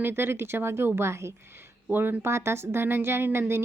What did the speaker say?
कोणीतरी तिच्या मागे उभं आहे. वळून पाहताच धनंजय आणि नंदिनी.